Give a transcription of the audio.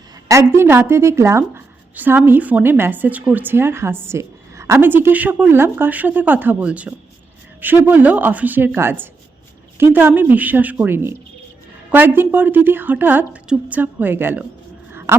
একদিন রাতে দেখলাম স্বামী ফোনে মেসেজ করছে আর হাসছে। আমি জিজ্ঞাসা করলাম, কার সাথে কথা বলছো? সে বলল, অফিসের কাজ। কিন্তু আমি বিশ্বাস করিনি। কয়েকদিন পর দিদি হঠাৎ চুপচাপ হয়ে গেল।